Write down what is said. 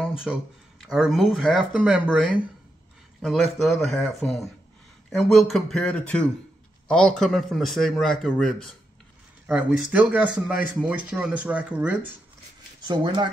On. So I removed half the membrane and left the other half on. And we'll compare the two, all coming from the same rack of ribs. All right, we still got some nice moisture on this rack of ribs, so we're not